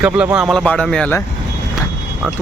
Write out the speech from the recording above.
पिकअपला पण आम्हाला भाडं मिळालं आहे.